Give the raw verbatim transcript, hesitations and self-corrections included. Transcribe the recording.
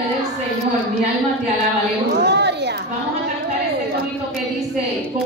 Del Señor, mi alma te alaba, aleluya. Vamos a cantar ese corito que dice.